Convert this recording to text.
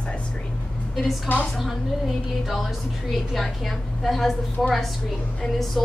Size screen. It is cost $188 to create the iCam that has the 4S screen and is sold.